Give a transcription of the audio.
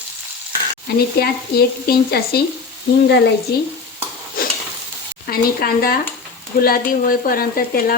आणि त्यात एक पिंच अशी हिंग घालायची आणि कांदा गुलाबी होईपर्यंत त्याला.